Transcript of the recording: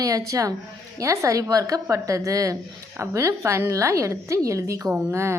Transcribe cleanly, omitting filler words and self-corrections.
ஆச்சா என சரிபார்க்கப்பட்டது அப்படின்னு ஃபைனலாக எடுத்து எழுதிக்கோங்க.